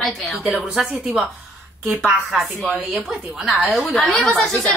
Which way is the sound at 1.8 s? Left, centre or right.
Centre.